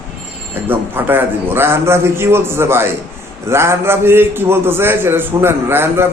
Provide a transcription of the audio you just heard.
একদম ফাটায়া দিব। রায়হান রাফি কি বলতেছে ভাই? রায়হান রাফি কি বলতেছে সেটা শুনেন। রায়হান রাফি।